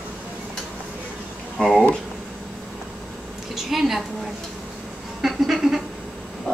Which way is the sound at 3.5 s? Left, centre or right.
Centre.